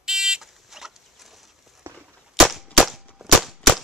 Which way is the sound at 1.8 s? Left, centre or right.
Right.